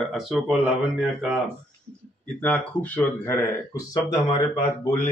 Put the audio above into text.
अशोक और लावण्या का इतना खूबसूरत घर है, कुछ शब्द हमारे पास बोलने।